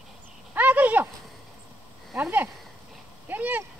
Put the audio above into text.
A, Držijo. Dobrze. Ke mie.